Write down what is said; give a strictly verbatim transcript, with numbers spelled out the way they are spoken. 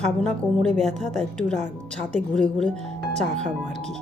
খাবো না, কোমরে ব্যথা, তাই একটু ছাতে ঘুরে ঘুরে চা খাবো আর কি।